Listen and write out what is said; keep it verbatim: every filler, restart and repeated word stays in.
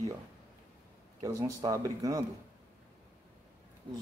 Ó, que elas vão estar abrigando os